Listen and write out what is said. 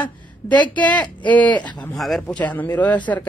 De que, vamos a ver, pucha, ya no miro de cerca.